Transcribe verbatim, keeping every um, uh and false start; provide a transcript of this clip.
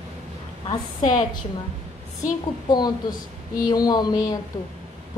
A sétima, cinco pontos e um aumento.